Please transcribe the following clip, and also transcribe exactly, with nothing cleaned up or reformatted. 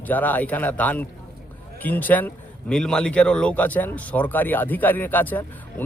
যারা এখানে ধান কিনছেন, মিল মালিকেরও লোক আছেন, সরকারি আধিকারিক আছেন।